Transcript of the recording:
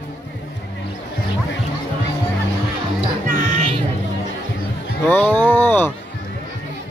โอ้